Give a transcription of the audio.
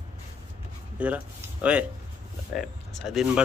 इधर आ। ओए, दिन भर।